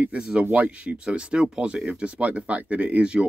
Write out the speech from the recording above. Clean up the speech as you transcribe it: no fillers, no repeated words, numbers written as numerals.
This is a white sheep, so it's still positive despite the fact that it is your